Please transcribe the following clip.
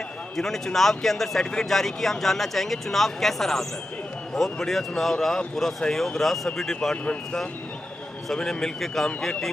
जिन्होंने चुनाव के अंदर सर्टिफिकेट जारी किया। हम जानना चाहेंगे चुनाव कैसा रहा सर? बहुत बढ़िया चुनाव रहा, पूरा सहयोग रहा सभी डिपार्टमेंट्स का, सभी ने मिलकर काम किया, टीम।